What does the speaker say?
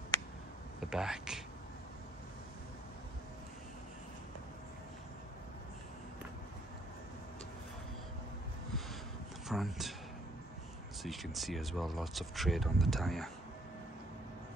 The back. The front. So you can see as well, lots of tread on the tire.